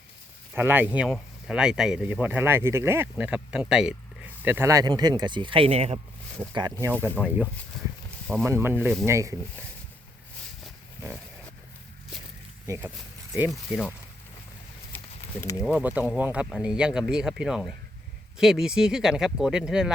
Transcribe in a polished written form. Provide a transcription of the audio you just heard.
ทลายเหี่ยวทลายไตโดยเฉพาะทลายที่แรกๆนะครับทั้งไตแต่ทลายทั้งเทิงกับสีไข่แน่ครับ โอกาสเหี่ยวกันหน่อยอยู่ เพราะมันเริ่มใหญ่ขึ้น นี่ครับเต็มพี่น้อง เป็นเหนียวว่าบ่ต้องห่วงครับ อันนี้ย่างกำบีครับพี่น้องนี่ KBC คือกันครับ Golden Tenderloin.